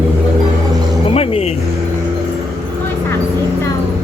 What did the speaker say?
มันไม่มี 130เจ้า